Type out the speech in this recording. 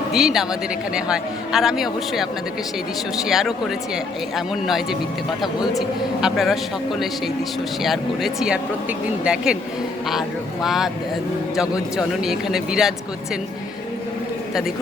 দিন আমাদের এখানে হয়। আর আমি অবশ্যই আপনাদেরকে সেই দৃশ্য শেয়ারও করেছি, এমন নয় যে মিথ্যে কথা বলছি, আপনারা সকলে সেই দৃশ্য শেয়ার করেছি আর প্রত্যেক দিন দেখেন। আর মা জগৎ জননী এখানে বিরাজ করছেন। তা দেখুন।